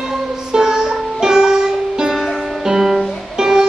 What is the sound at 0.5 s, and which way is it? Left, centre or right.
Music, centre.